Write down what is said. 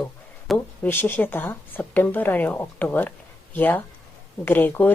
तो विशेषतः सप्टेंबर आणि ऑक्टोबर या ग्रेगोरियन.